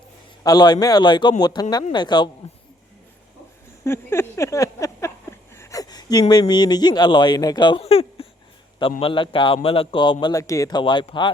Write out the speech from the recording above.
อร่อยไม่อร่อยก็หมดทั้งนั้นนะครับ ยิ่งไม่มีนี่ยิ่งอร่อยนะครับ ตำมะละกามะละกอมะละเกถวายพระ